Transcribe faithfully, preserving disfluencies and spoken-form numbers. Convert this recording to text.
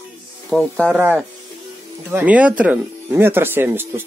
Полтора Два. метра, метр семьдесят.